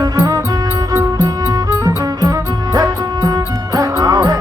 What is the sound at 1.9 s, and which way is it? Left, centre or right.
Music, right.